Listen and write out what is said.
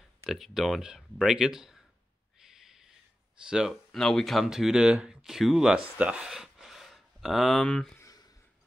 that you don't break it. So now we come to the cooler stuff.